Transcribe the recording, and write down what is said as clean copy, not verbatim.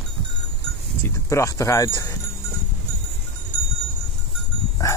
Het ziet er prachtig uit.